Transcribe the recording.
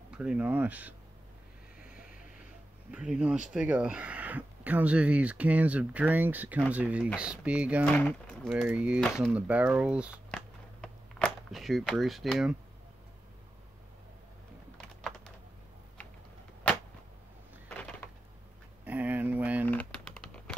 Pretty nice. Pretty nice figure. Comes with his cans of drinks, it comes with his spear gun where he used on the barrels to shoot Bruce down. And when